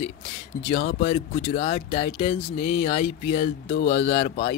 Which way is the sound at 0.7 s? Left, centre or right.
Left.